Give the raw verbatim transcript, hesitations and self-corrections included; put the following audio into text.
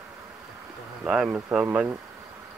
Nei, men så man.